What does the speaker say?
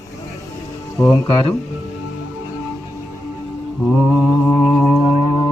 ఓంకారం. ఓ.